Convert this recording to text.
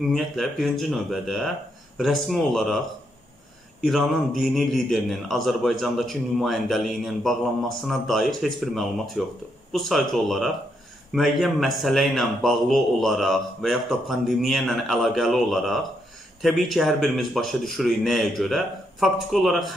Ümumiyyətlə, birinci növbədə rəsmi olaraq İranın dini liderinin Azərbaycandakı nümayəndəliyinin bağlanmasına dair heç bir məlumat yoxdur. Bu sadəcə olaraq müəyyən məsələ ilə bağlı olaraq və yaxud da pandemiya ilə əlaqəli olaraq, təbii ki, hər birimiz başa düşürük nəyə görə. Faktiki olaraq.